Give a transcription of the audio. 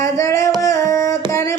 जळव कान.